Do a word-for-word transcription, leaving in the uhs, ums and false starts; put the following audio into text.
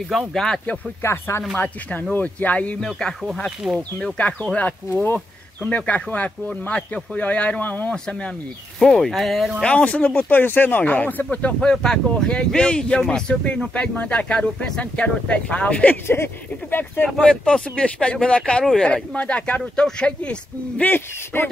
Igual um gato, eu fui caçar no mato esta noite, e aí meu cachorro acuou, meu cachorro acuou, com meu cachorro acuou no mato, que eu fui olhar, era uma onça, meu amigo. Foi? Era uma a onça, onça não botou você não, já? A onça botou, foi eu pra correr, e eu, e eu me subi no pé de mandacaru, pensando que era outro pé de pau. E como é que você aguentou subir esse pé de mandacaru, Geraldo? Pé de mandacaru, tô cheio de espinho. Vixe!